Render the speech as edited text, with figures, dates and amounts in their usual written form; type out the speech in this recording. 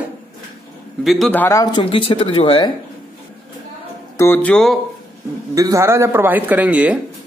विद्युत धारा और चुंबकीय क्षेत्र जो है, तो जो विद्युत धारा जब प्रवाहित करेंगे।